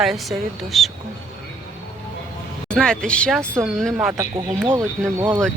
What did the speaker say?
Від дощику. Знаєте, з часом нема такого молодь, не молодь.